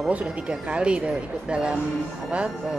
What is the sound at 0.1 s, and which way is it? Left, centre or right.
A woman's voice, centre.